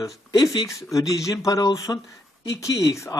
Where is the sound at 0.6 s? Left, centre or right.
Left.